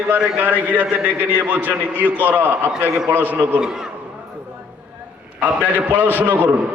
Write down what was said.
এবারে গারে গিরাতে ডেকে নিয়ে বলছেন, ই করা, আপনি আগে পড়াশোনা করুন, আপনি আগে পড়াশোনা করুন।